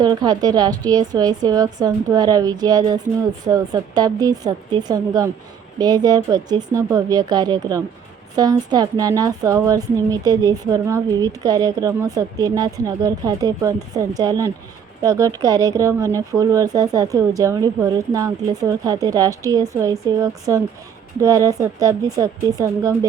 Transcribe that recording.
ખાતે રાષ્ટ્રીય સ્વયંસેવક સંઘ દ્વારા વિજયાદશમી ઉત્સવ શતાબ્દી શક્તિ સંગમ 2025નો ભવ્ય કાર્યક્રમ. સંઘ સ્થાપનાના 100 વર્ષ નિમિત્તે દેશભરમાં વિવિધ કાર્યક્રમો. શક્તિનાથ નગર ખાતે પંથ સંચાલન, પ્રગટ કાર્યક્રમ અને ફૂલવર્ષા સાથે ઉજવણી. ભરૂચના અંકલેશ્વર ખાતે રાષ્ટ્રીય સ્વયંસેવક સંઘ દ્વારા શતાબ્દી શક્તિ સંગમ.